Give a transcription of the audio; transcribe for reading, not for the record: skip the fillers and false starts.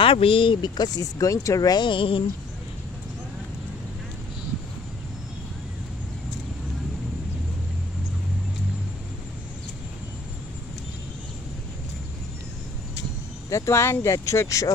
Hurry because it's going to rain. That one, the Church